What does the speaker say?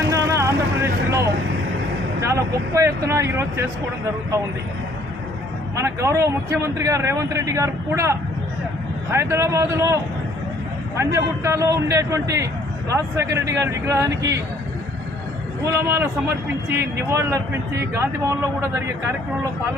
తెలంగాణ, ఆంధ్రప్రదేశ్లో చాలా గొప్ప ఎత్తున ఈరోజు చేసుకోవడం జరుగుతూ ఉంది. మన గౌరవ ముఖ్యమంత్రి గారు రేవంత్ రెడ్డి గారు కూడా హైదరాబాదులో పంజగుట్టలో ఉండేటువంటి రాజశేఖర రెడ్డి గారి విగ్రహానికి పూలమాల సమర్పించి నివాళులర్పించి గాంధీ భవన్లో కూడా జరిగే కార్యక్రమంలో.